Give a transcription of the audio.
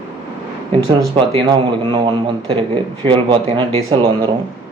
Insurance பார்த்தீங்கன்னா உங்களுக்கு இன்னும் 1 மந்த் இருக்குது. ஃபியூல் பார்த்தீங்கன்னா டீசல் வந்துடும்.